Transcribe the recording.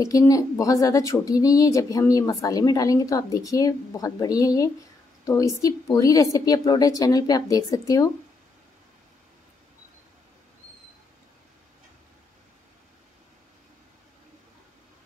लेकिन बहुत ज़्यादा छोटी नहीं है। जब हम ये मसाले में डालेंगे तो आप देखिए बहुत बड़ी है ये। तो इसकी पूरी रेसिपी अपलोड है चैनल पे, आप देख सकते हो।